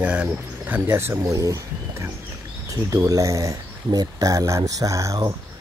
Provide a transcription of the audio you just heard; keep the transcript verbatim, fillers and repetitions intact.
งานธัญสมุยครับที่ดูแลเมตตาหลานสาว